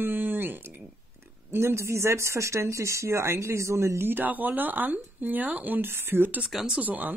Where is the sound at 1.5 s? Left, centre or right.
Right.